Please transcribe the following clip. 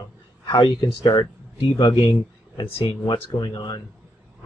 How you can start debugging and seeing what's going on.